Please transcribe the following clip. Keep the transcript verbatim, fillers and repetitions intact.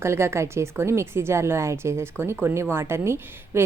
ముక్కలుగా కట్ చేసుకొని మిక్సీ జార్లో యాడ్ చేసేసుకొని కొన్ని వాటర్ని.